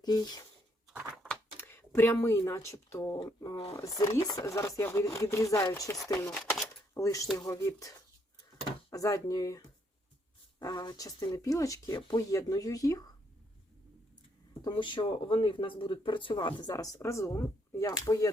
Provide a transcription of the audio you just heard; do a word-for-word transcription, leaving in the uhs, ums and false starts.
Такий прямий, начебто, зріз. Зараз я відрізаю частину лишнього від задньої частини пілочки, поєдную їх, тому що вони в нас будуть працювати зараз разом. Я поєдную.